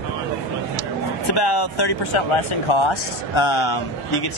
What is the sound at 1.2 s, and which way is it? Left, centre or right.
Speech, left.